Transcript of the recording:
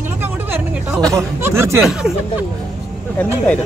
നിങ്ങളൊക്കെ അങ്ങോട്ട് വരണം കേട്ടോ. തീർച്ചയായും. എന്തായാലും.